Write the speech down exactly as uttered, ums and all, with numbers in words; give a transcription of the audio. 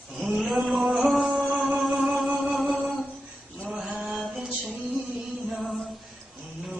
हुन म महावीर छैन। हुन।